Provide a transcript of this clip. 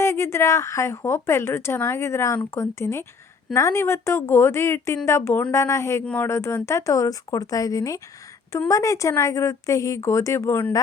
ಹೇಗಿದ್ದೀರಾ? I hope ಎಲ್ಲರೂ ಚೆನ್ನಾಗಿದ್ದೀರಾ ಅನ್ಕೊತೀನಿ. ನಾನಿವತ್ತು ಗೋಧಿ ಹಿಟ್ಟಿಂದ ಬೋಂಡಾನ ಹೇಗೆ ಮಾಡೋದು ಅಂತ ತೋರಿಸ್ಕೊಡ್ತಾ ಇದ್ದೀನಿ. ತುಂಬಾ ಚೆನ್ನಾಗಿರುತ್ತೆ ಈ ಗೋಧಿ ಬೋಂಡ.